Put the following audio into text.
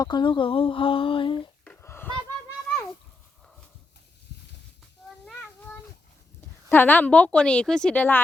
ก็ลูกก็โอ้ย ถ้าน้ำบกกว่านี้คือสิได้หลาย